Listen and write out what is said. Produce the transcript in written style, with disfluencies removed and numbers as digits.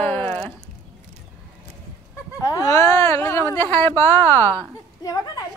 Li no mas thiaj hais pob.